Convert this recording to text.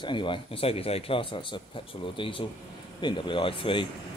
Anyway, Mercedes A-Class, that's a petrol or diesel, BMW i3.